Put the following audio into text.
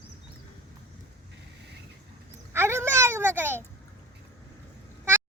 அருமையா இருக்கு மக்களே.